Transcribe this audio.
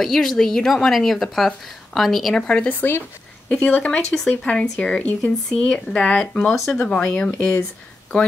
But usually you don't want any of the puff on the inner part of the sleeve. If you look at my two sleeve patterns here, you can see that most of the volume is going